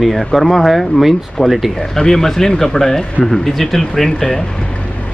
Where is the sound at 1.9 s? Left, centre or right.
Centre.